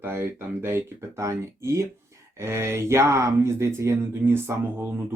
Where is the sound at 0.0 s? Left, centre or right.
Right.